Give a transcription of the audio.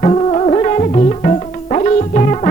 উড়াল দিতে।